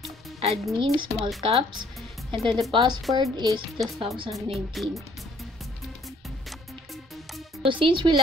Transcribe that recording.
Admin, small caps, and then the password is 2019. So since we